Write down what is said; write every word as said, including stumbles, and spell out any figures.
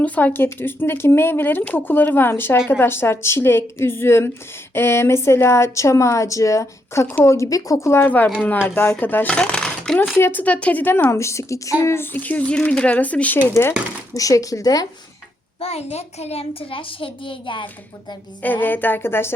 Fark etti. Üstündeki meyvelerin kokuları varmış arkadaşlar. Çilek, üzüm, e, mesela çam ağacı, kakao gibi kokular var bunlarda arkadaşlar. Bunun fiyatı da Teddy'den almıştık. iki yüz iki yüz yirmi lira arası bir şeydi bu şekilde. Böyle kalem tıraş hediye geldi bu da bize. Evet arkadaşlar.